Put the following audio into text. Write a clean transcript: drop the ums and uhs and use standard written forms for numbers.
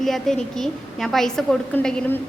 ഇല്ലാത്ത എനിക്ക് ഞാൻ പൈസ കൊടുക്കുന്നുണ്ടെങ്കിലും.